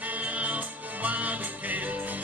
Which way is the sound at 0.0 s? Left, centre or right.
Right.